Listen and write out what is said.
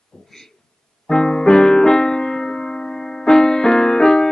(no speech)